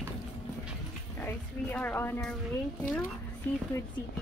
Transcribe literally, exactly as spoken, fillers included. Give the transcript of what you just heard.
Guys, we are on our way to Seafood City.